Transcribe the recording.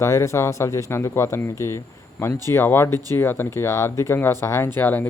ధైర్య సాహసాలు చేసినందుకు అతనికి మంచి అవార్డు ఇచ్చి అతనికి ఆర్థికంగా సహాయం చేయాలి.